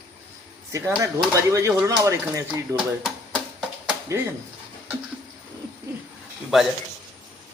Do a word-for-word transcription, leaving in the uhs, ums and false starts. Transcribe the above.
সেখানে তার ঢোল বাজিয়ে বাজিয়ে হলো না, আবার এখানে এসে ঢোল বাজে, দেখেছেন? তুই বাজা।